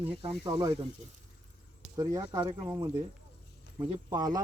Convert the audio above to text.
हे काम चालू आहे त्यांचं. तर या कार्यक्रमामध्ये म्हणजे पाला.